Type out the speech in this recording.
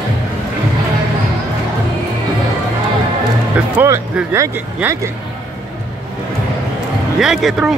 Just pull it. Just yank it. Yank it. Yank it through.